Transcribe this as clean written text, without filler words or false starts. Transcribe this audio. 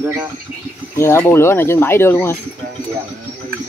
Như ở bu lửa này trên 7 đưa luôn hả?